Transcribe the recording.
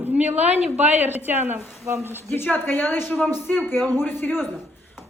В Милане байер Татьяна вам же. Дівчатка, я лишу вам ссылку, я вам говорю серйозно.